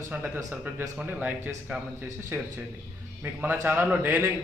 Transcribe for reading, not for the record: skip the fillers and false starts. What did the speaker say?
చూసినట్లయితే సబ్స్క్రైబ్ చేసుకోండి, లైక్ చేసి, కామెంట్ చేసి, షేర్ చేయండి. మీకు మన ఛానల్లో డైలీ.